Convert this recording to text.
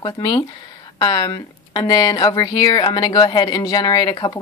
With me. And then over here, I'm going to go ahead and generate a couple